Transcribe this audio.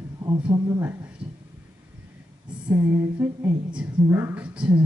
Off on the left. 7, 8, rock, turn.